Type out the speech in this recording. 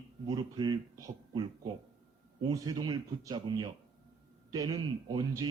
무릎을 퍽 꿇고 오세동을 붙잡으며 때는 언제.